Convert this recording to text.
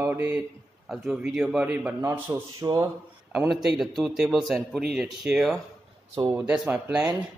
About it. I'll do a video about it, but not so sure. I want to take the two tables and put it at here. So that's my plan.